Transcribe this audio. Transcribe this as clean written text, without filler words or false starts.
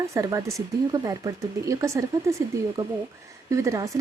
సర్వార్థ సిద్ధి యోగం ఏర్పడుతుంది. ఈ యొక్క సర్వార్థ సిద్ధి యోగము వివిధ రాశుల